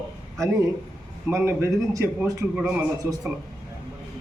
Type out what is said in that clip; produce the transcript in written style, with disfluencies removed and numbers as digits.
అని మనల్ని బెదిరించే పోస్టులు కూడా మనం చూస్తున్నాం.